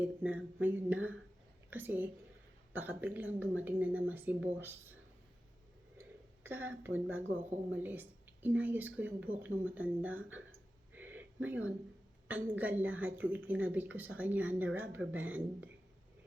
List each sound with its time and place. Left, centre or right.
0.0 s a woman's voice: centre
6.4 s a woman's voice: centre
10.9 s a sound: centre
11.4 s a woman's voice: centre